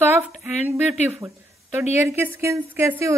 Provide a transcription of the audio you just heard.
Soft and beautiful. तो dear की skin कैसी?